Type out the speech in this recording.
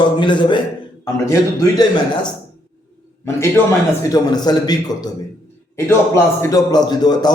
সব মিলে যাবে। আমরা যেহেতু দুইটাই মাইনাস, মানে এটাও মাইনাস, এটাও মাইনাস, তাহলে বিয়োগ করতে হবে। এটাও প্লাস, এটাও প্লাস যদি হয়।